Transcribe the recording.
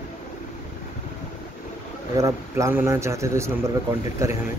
अगर आप प्लान बनाना चाहते हैं तो इस नंबर पर कांटेक्ट करें हमें।